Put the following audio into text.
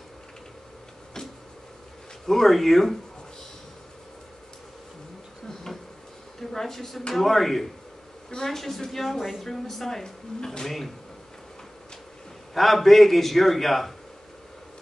Who are you? The righteous of Yahweh. Who are you? The righteous of Yahweh through Messiah. I mean, how big is your Yah?